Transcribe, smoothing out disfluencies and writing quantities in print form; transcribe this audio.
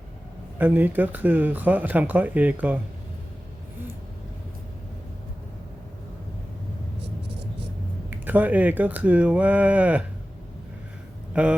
อันนี้ก็คือข้อทำข้อ A ก่อน ข้อ A ก็คือว่า